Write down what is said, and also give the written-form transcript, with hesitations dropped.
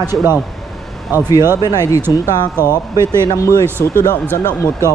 Triệu đồng. Ở phía bên này thì chúng ta có PT50 số tự động dẫn động một cầu.